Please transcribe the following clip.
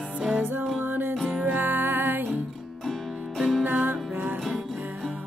Says I wanna do right, but not right now.